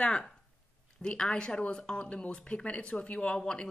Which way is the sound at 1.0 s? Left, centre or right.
Centre.